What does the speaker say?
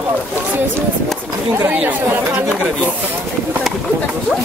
Giù di un gradino ancora, giù di un gradino.